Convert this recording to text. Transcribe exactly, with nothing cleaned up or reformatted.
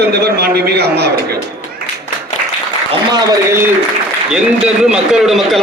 தந்தவர் மாண்புமிகு அம்மா அவர்கள். அம்மா அவர்கள் என்றென்றும் மக்களோடு மக்கள்.